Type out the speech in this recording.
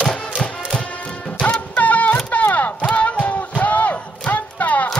安打安打，潘武雄，安打。